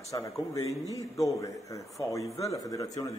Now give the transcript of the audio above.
Sala convegni dove FOIV, la Federazione dei